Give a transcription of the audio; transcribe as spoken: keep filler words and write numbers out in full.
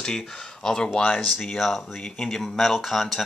Otherwise, the, uh, the indium metal content.